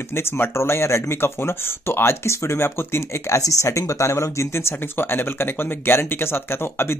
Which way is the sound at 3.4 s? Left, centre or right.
Left.